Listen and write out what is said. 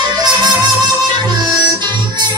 (no speech)